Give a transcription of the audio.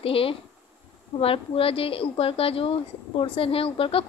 हैं। हमारा पूरा जो ऊपर का जो पोर्शन है ऊपर का।